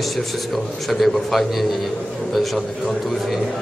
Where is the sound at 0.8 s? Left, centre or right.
Centre.